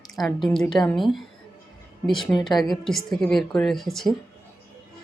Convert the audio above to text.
আর ডিম দুইটা আমি 20 মিনিট আগে ফ্রিজ থেকে বের করে রেখেছি।